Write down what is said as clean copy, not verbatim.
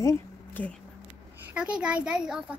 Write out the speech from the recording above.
Okay. Okay guys, that is all for